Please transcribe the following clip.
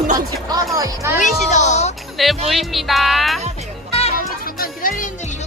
집 가서 보이시죠? 네, 보입니다. 자, 우리 잠깐 기다리는 중.